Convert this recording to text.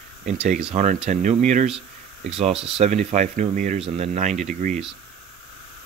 Intake is 110 newton meters, exhaust is 75 newton meters, and then 90 degrees.